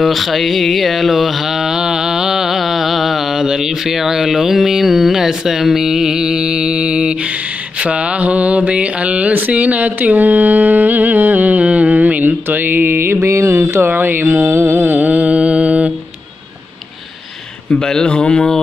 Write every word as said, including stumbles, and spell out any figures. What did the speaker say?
يخيل هذا الفعل من نسمي فاه بألسنة من طيب طعموا بل هم.